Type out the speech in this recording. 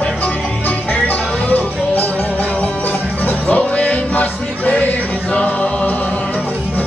Never be married no more. Roll in my sweet baby's arms.